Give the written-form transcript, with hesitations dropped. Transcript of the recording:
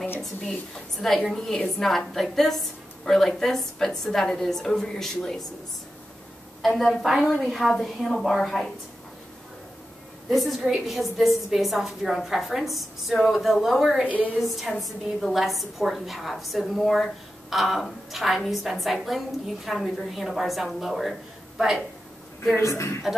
It to be so that your knee is not like this or like this, but so that it is over your shoelaces. And then finally we have the handlebar height. This is great because this is based off of your own preference. So the lower it is tends to be the less support you have. So the more time you spend cycling, you kind of move your handlebars down lower. But there's a